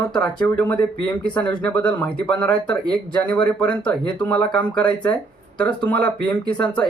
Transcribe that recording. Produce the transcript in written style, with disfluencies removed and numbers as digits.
तर आजच्या व्हिडिओमध्ये PM किसान योजनेबद्दल माहिती पाहणार आहे. तर 1 जानेवारीपर्यंत हे तुम्हाला काम करायचं आहे, तरच तुम्हाला PM किसानचा.